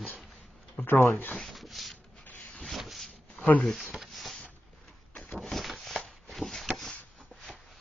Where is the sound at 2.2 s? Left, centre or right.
Left.